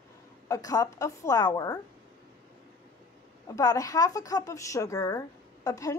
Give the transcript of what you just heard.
A cup of flour, about a half a cup of sugar, a pinch